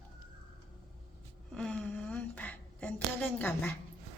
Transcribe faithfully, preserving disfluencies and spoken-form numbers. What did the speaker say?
อืมไปเดินเที่ยวเล่นก่อนไป